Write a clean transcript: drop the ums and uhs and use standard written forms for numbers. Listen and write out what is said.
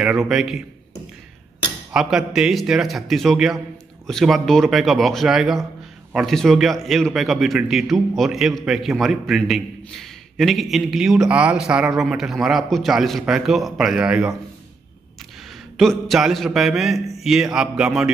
13 रुपये की। आपका 23 13 36 हो गया। उसके बाद 2 रुपये का बॉक्स आएगा, 38 हो गया, 1 रुपये का B22 और 1 रुपये की हमारी प्रिंटिंग, यानी कि इंक्लूड आल सारा रॉ मटेरियल हमारा आपको 40 रुपये का पड़ जाएगा। तो 40 रुपये में ये आप गामा।